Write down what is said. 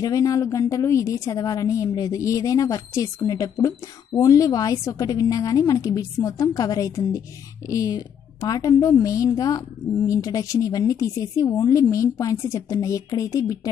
24 గంటలు ఇదే చదవాలని ఏం లేదు. ఏదైనా వర్క్ చేసుకునేటప్పుడు ఓన్లీ వాయిస్ ఒకటి విన్నా కానీ మనకి బిట్స్ మొత్తం కవర్ అవుతుంది. ఈ పాఠంలో మెయిన్గా ఇంట్రడక్షన్ ఇవన్నీ తీసేసి only main points చెప్తున్నా. ఎక్కడైతే బిట్.